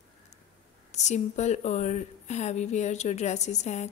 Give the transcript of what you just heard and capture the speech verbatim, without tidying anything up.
Simple और heavy where जो dresses हैं।